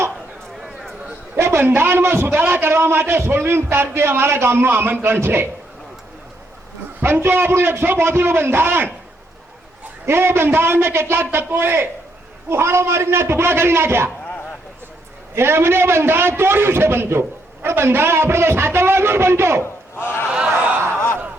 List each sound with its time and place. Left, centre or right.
1.4 s a man's voice: right
7.0 s a man's voice: right
10.1 s a man's voice: right
15.4 s a man's voice: right